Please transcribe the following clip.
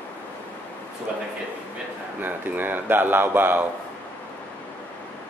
สุวรรณเขตเวียดนาม นะถึงแล้วด่านลาวบาว